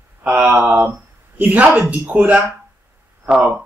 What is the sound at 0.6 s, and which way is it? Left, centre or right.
Speech, right.